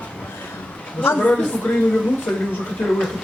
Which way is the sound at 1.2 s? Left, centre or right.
Left.